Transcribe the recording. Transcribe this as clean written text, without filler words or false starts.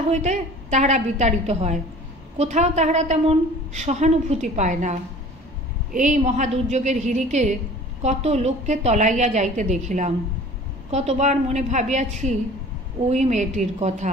হইতে তাহারা বিতাড়িত হয়, কোথাও তাহারা তেমন সহানুভূতি পায় না। এই মহাদুর্যোগের হিড়িকে কত লোককে তলাইয়া যাইতে দেখিলাম। কতবার মনে ভাবিয়াছি ওই মেয়েটির কথা।